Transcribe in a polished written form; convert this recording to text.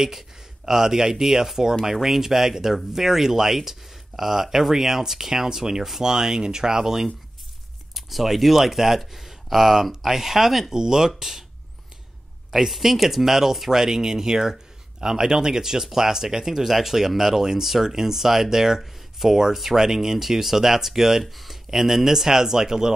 The idea for my range bag. They're very light. Every ounce counts when you're flying and traveling. So I do like that. I haven't looked. I think it's metal threading in here. I don't think it's just plastic. I think there's actually a metal insert inside there for threading into, so that's good. And then this has like a little